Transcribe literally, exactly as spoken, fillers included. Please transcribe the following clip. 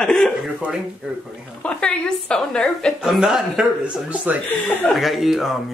Are you recording? You're recording, huh? Why are you so nervous? I'm not nervous. I'm just like, I got you um.